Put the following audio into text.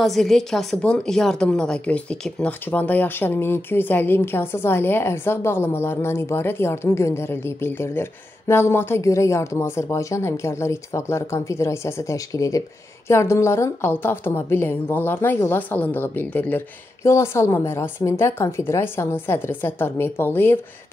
Nazirliyi kasıbın yardımına da göz dikib. Naxçıvanda yaşayan 1250 imkansız ailəyə ərzaq bağlamalarından ibarət yardım göndərildiyi bildirilir. Məlumata görə yardım Azərbaycan Həmkarlar İttifaqları Konfederasiyası təşkil edib. Yardımların 6 avtomobillə ünvanlarına yola salındığı bildirilir. Yola salma mərasimində Konfederasiyanın sədri Səttar Mehbaliyev.